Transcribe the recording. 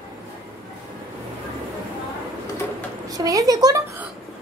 शबेज देखो ना।